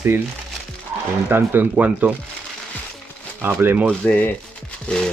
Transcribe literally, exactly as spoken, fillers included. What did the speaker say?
En tanto en cuanto hablemos de eh,